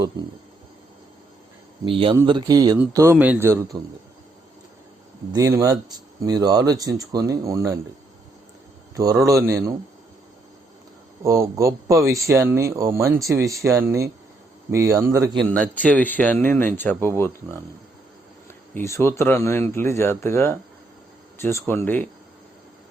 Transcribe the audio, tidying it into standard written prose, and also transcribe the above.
అవుతుంది. మీ అందరికీ ఎంతో మేలు జరుగుతుంది. దీని మీద మీరు ఆలోచించుకొని ఉండండి. త్వరలో నేను ఓ గొప్ప విషయాన్ని, ఓ మంచి విషయాన్ని, మీ అందరికీ నచ్చే విషయాన్ని నేను చెప్పబోతున్నాను. ఈ సూత్రాన్నింటినీ జాగ్రత్తగా చేసుకోండి.